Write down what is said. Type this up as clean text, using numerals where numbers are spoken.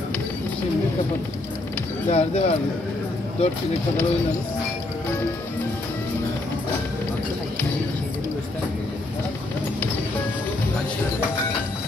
Şimdi kapatır. Verdi verdi. 4000'e kadar oynarız. Baksana ikinci şeyleri göstermiyor. Kaç lira?